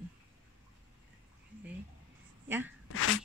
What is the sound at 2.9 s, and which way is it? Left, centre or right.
Sneeze, left.